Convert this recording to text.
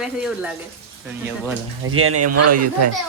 એવું જ લાગે. સમજ્યો, બોલો, હજી એને એ મળો જ થાય.